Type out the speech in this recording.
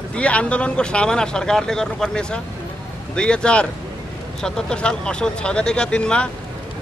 ती आन्दोलनको सामना सरकारले गर्नुपर्नेछ। 2077 साल असोज 6 गतेका दिनमा।